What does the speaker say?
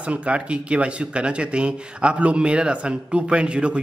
Ration card की KYC करना चाहते हैं, आप लोग मेरा राशन 2.0 को।